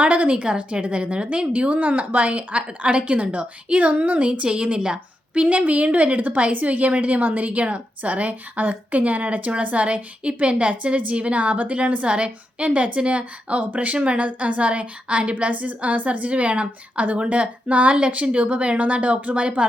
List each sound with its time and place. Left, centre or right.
0.0 s a woman's voice: right
1.7 s a woman's voice: right
4.4 s a woman's voice: right
6.5 s a woman's voice: right
7.2 s speech: right
7.4 s a woman's voice: right
11.3 s a woman's voice: right
12.0 s a woman's voice: right
15.6 s a woman's voice: right